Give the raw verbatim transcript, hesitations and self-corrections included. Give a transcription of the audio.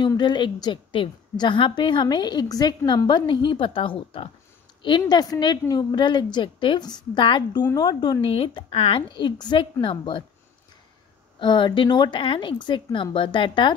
Numeral adjective, जहाँ पे हमें exact number नहीं पता होता। Indefinite numeral adjectives that do not donate an exact number, denote an exact number that are.